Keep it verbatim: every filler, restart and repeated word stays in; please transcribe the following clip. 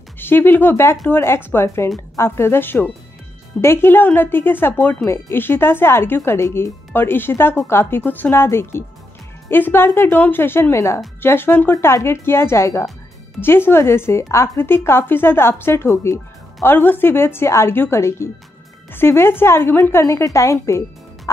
She will go back to her ex boyfriend after the show. Dekila उन्नति के support में इशिता से argue करेगी और इशिता को काफ़ी कुछ सुना देगी। इस बार के डोम सेशन में ना जशवंत को टारगेट किया जाएगा, जिस वजह से आकृति काफ़ी ज़्यादा अपसेट होगी और वो सिवेद से आर्ग्यू करेगी। सिवेद से आर्ग्यूमेंट करने के टाइम पे।